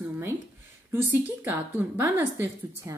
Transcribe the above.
Ենք Լուսիկի կատուն բանաստեղծության։